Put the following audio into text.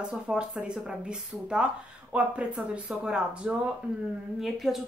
La sua forza di sopravvissuta, ho apprezzato il suo coraggio, mi è piaciuto.